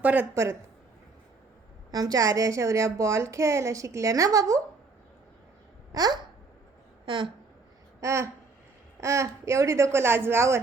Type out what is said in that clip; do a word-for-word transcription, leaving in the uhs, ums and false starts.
परत परत. आमच्या आर्या शौर्या बॉल खेळायला शिकल्या ना बाबू? आ हां हां हां, एवढी नको लाजू, आवर.